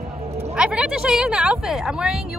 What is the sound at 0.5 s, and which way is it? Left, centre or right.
Speech, centre.